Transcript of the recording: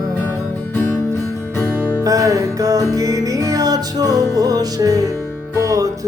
একাকিনী আছো বসে পথ।